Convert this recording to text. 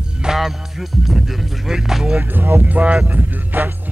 Now I'm dripped, looking straight, know I'm talking about. Got